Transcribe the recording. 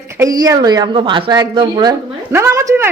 খাইয়া লই, আমগো ভাষা একদম পুরো। না না, আমার চিনি না।